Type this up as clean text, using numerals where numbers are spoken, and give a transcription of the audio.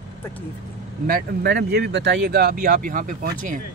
तकलीफ़ की। मैडम ये भी बताइएगा, अभी आप यहाँ पे पहुँचे हैं।